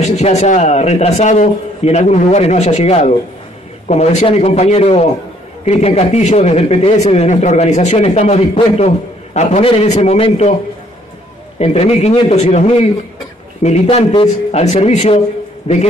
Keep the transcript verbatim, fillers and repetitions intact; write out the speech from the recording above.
Se haya retrasado y en algunos lugares no haya llegado. Como decía mi compañero Cristian Castillo, desde el P T S, desde nuestra organización, estamos dispuestos a poner en ese momento entre mil quinientos y dos mil militantes al servicio de que